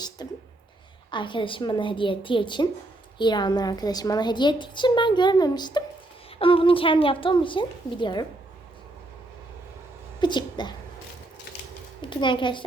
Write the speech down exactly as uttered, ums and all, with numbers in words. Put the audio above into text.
Arkadaşım bana hediye ettiği için, Hiranur arkadaşım bana hediye ettiği için ben görememiştim. Ama bunu kendi yaptığım için biliyorum. Bu çıktı. Bakın arkadaşlar.